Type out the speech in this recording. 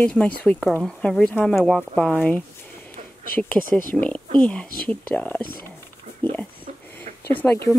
She's my sweet girl. Every time I walk by, she kisses me. Yes, she does. Yes. Just like your